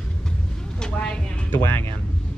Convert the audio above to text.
The wagon. The wagon.